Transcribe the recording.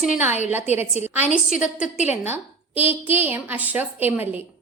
ായുള്ള തിരച്ചിൽ അനിശ്ചിതത്വത്തിലെന്ന് AKM Ashraf MLA.